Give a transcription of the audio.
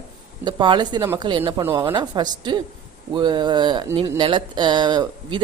இந்த பாலஸ்தீன மக்கள் என்ன பண்ணுவாங்கன்னா, ஃபஸ்ட்டு நில விதை.